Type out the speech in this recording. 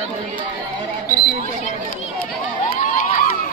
और अपनी टीम के।